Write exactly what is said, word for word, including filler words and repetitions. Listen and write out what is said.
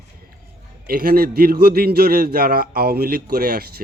এখানে দীর্ঘদিন ধরে যারা আওয়ামী লীগ করে আসছে।